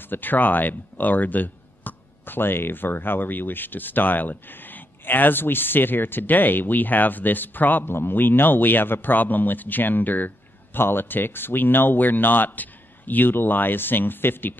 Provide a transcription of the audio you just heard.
The tribe, or the clave, or however you wish to style it. As we sit here today, we have this problem. We know we have a problem with gender politics. We know we're not utilizing 50%